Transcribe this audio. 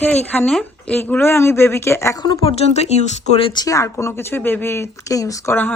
এখানে এইগুলোই আমি বেবিকে এখনো পর্যন্ত ইউজ করেছি, আর কোনো কিছুই বেবিকে ইউজ করা হয়।